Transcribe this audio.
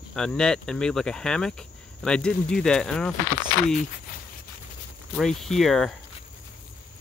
a net and made like a hammock, and I didn't do that. I don't know if you could see right here.